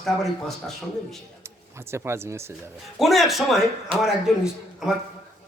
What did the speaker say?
আবার এই পাঁচটার সঙ্গে মিশে যাবে। পাঁচে পাঁচ মিশে যাবে। কোনো এক সময় আমার একজন আমার